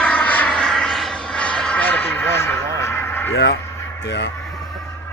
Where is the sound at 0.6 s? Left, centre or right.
Centre; by 3.3 s left.